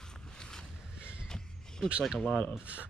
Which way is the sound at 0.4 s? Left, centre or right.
Centre.